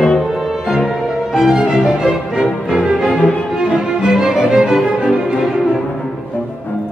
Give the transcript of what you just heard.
(no speech)